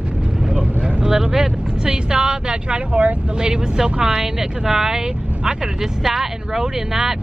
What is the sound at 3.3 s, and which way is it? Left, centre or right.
Speech, centre.